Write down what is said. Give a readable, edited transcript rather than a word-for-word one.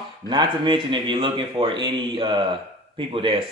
Not to mention, if you're looking for any people that